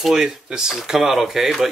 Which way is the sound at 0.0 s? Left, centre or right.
Centre.